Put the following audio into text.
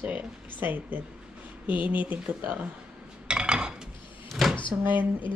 So, excited. Iinitin ko to. So, ngayon,